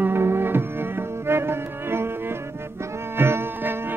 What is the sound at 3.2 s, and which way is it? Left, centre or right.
Music, right.